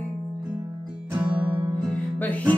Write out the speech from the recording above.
But he